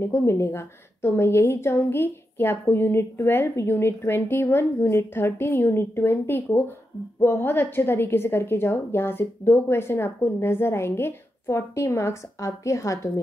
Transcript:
को मिलेगा। तो मैं यही चाहूँगी कि आपको unit 12, unit 21, unit 13, unit 20 को बहुत अच्छे तरीके से करके जाओ। यहाँ से 2 क्वेश्चन आपको नज़र आएंगे, 40 मार्क्स आपके हाथों में।